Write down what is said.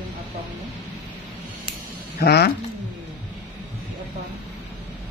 Yung apam mo. Ha? Si apam.